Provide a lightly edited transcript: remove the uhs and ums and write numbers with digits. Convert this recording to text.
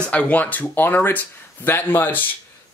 I want to honor it that much.